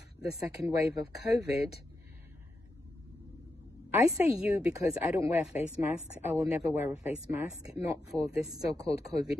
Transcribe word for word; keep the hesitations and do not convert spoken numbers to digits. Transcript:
The second wave of COVID. I say you because I don't wear face masks. I will never wear a face mask, not for this so-called COVID.